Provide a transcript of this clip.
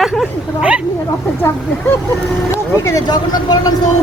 রথ নিয়ে রথে চাপবে। ঠিক আছে, জগন্নাথ বলরাম।